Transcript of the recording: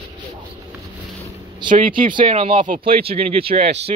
Sir, you keep saying unlawful plates, you're going to get your ass sued.